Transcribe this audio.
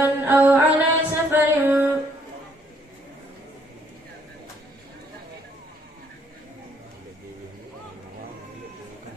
أو على سفر.